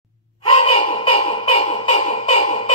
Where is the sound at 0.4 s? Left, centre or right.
Left.